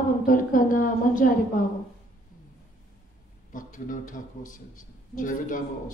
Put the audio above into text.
Только на Манджари Бхаву. Bhaktivinoda Thakur says. Jaiva Dharma.